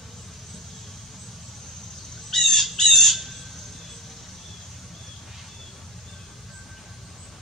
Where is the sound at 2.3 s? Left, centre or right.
Centre.